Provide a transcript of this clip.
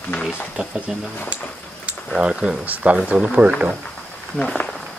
É isso que tá fazendo agora. É a hora que você tava entrando no portão. Não.